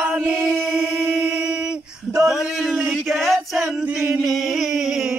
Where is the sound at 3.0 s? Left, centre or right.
Centre.